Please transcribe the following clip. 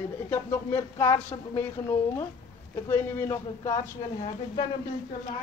Ik heb nog meer kaarsen meegenomen. Ik weet niet wie nog een kaars wil hebben. Ik ben een beetje laat.